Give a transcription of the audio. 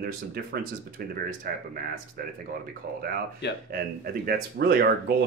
There's some differences between the various type of masks that I think ought to be called out. Yeah. And I think that's really our goal.